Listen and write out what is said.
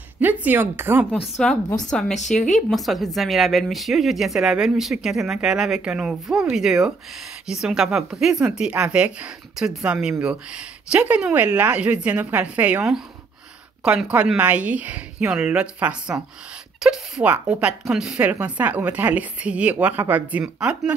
Nou di yon gran bonswa, bonswa mes chéris, bonswa tout zanmi La Belle Michou yo. Jodi an se La Belle Michou ki antre nan kay la avèk yon nouvo videyo, jis pou m kapab prezante avèk tout zanmi m yo. Jan ke nou wè l la, jodi an nou pral fè yon kòn-kòn mayi yon lòt fason. Toutfwa ou pat konn fè l konsa, ou mèt al eseye, wa kapab di m ant nan.